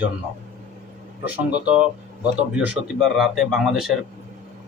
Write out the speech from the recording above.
জন্য। প্রসঙ্গত, গত বৃহস্পতিবার রাতে বাংলাদেশের।